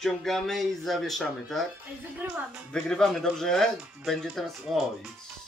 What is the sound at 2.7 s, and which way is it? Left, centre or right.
Speech, centre.